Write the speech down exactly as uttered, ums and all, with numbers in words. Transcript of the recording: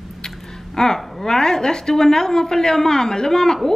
All right, let's do another one for little mama. Little mama,